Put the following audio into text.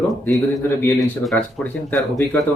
দীর্ঘদিন ধরে বিএলও হিসেবে কাজ করেছেন, তার অভিজ্ঞতা।